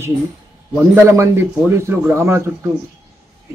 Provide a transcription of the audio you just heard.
వందల మంది పోలీసులు గ్రామాల చుట్టూ.